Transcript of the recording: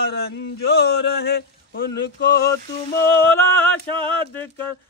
रंजो रहे, उनको तू मौला शाद कर।